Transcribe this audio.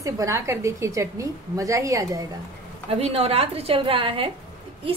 से बनाकर देखिए चटनी, मजा ही आ जाएगा। अभी नवरात्र चल रहा है, इस